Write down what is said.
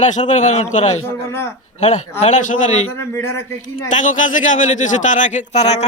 সরকারি পারমিট করায়। হেডা সরকারি। তাকে কাজে গিয়ে ফেলিতেছে তারা। তারা।